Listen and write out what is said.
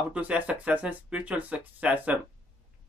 To say, successor, spiritual successor.